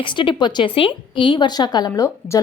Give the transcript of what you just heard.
Next tip వచ్చేసి ఈ వర్షాకాలంలో.